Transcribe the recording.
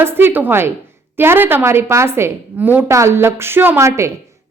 ઉપસ્થિત હોય ત્યારે તમારી પાસે મોટા લક્ષ્યો માટે.